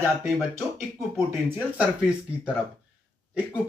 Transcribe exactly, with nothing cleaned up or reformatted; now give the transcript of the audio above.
जाते हैं बच्चों इक्विपोटेंशियल सरफेस की तरफ। इक्वि।